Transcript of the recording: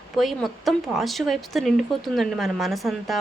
పోయి మొత్తం పాజిటివ్ వైబ్స్తో నిండిపోతుందండి మన మనసంతా.